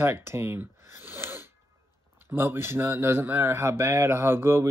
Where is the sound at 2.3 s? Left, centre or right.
Right.